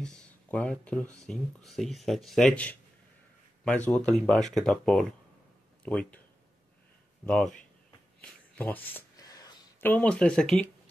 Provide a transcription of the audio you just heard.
4, 5, 6, 7, 7. Mais o outro ali embaixo que é da Apollo. 8, 9. Nossa. Então vou mostrar isso aqui.